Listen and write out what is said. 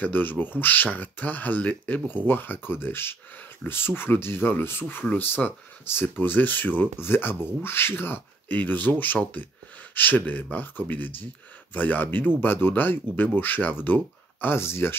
Kadosh Baruch Sharta Haleem Ruach HaKodesh. Le souffle divin, le souffle saint s'est posé sur eux, Ve'amru Shira, et ils ont chanté. Sheneemar, comme il est dit, Vayaminu Badonai ou Bemoshe Avdo, Az.